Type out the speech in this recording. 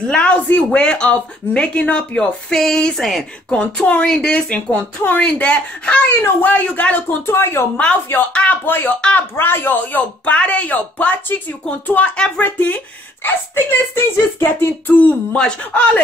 Lousy way of making up your face and contouring this and contouring that. How in the world you gotta contour your mouth, your eyeball, your eyebrow, your body, your butt cheeks? You contour everything. This thing's just getting too much. All